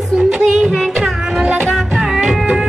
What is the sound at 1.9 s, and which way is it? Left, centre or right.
Music, centre.